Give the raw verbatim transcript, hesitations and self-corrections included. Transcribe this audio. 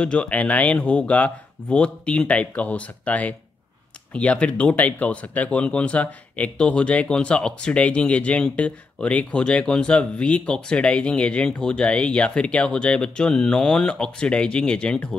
जो एनायन होगा वो तीन टाइप का हो सकता है या फिर दो टाइप का हो सकता है। कौन कौन सा, एक तो हो जाए कौन सा ऑक्सीडाइजिंग एजेंट और एक हो जाए कौन सा week oxidising agent हो जाए, या फिर क्या हो जाए बच्चों non oxidising agent हो।